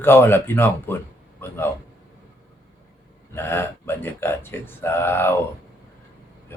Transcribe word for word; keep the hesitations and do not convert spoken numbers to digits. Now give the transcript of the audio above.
เก่าล่ะพี่น้องพุ่นเบิ่งเอา นะฮะบรรยากาศ check sound.